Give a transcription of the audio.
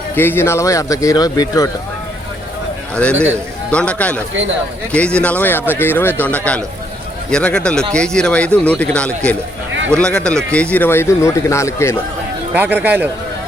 KG 40, అర్ధ KG 20 beetroot. అదేంది దొండకాయలు కేజీ 40, అర్ధ కేజీ 20 దొండకాయలు. ఎర్రగడ్డలు కేజీ 25, 100కి 4 కేలు. ఉర్లగడ్డలు కేజీ 25, 100కి 4 కేలు. కాకరకాయలు.